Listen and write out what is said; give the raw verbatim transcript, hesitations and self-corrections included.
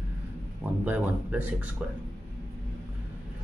One by one plus x square.